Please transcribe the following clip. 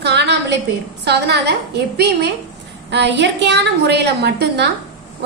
காணாமலே போயிடும். ஸோ அதனால எப்பயுமே இயற்கையான முறையில மட்டும்தான்.